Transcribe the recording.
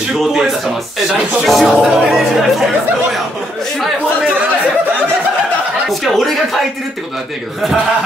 贈呈いたします。しかも俺が書いてるってことになってんやけど。